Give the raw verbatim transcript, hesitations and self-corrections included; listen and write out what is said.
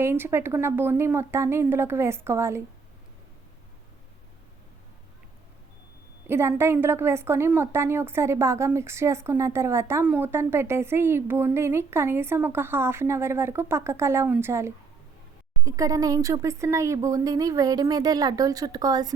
వేయించి పెట్టుకున్న బూందీ మొత్తాన్ని ఇందులోకి వేసుకోవాలి. ఇదంతా ఇందులోకి వేసుకొని మొత్తాన్ని ఒకసారి బాగా మిక్స్ చేసుకున్న తర్వాత మూతను పెట్టేసి ఈ బూందీని కనీసం ఒక half an hour వరకు పక్కకు అలా ఉంచాలి. ఇక్కడ నేను చూపిస్తున్న ఈ బూందీని వేడి మీదే లడ్డూలు చుట్టుకోవాల్సిన.